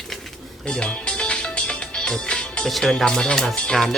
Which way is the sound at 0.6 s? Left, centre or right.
Centre.